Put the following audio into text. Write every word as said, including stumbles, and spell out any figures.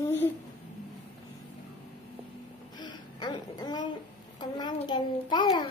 Teman teman gembala.